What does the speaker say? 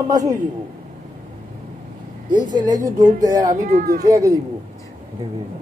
মাস অই যাইবো। এই ছেলে যদি দৌড় দেয় আর আমি দৌড় দিই, কে আগে যাইবো?